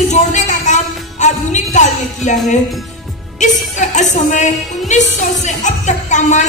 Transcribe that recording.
जोड़ने का काम आधुनिक काल ने किया है। इस समय 1900 से अब तक का माना।